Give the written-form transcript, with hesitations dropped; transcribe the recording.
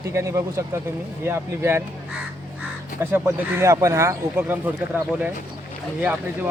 ठिकाणी बघू शकता तुम्ही, ही आपली व्हॅन कशा पद्धतीने आपण हा उपक्रम थोडक्यात राबवला आहे. आणि हे आपले जे.